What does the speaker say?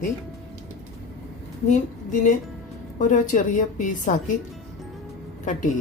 ഇനി ഇതിനെ ഓരോ ചെറിയ പീസാക്കി കട്ട് ചെയ്യുക.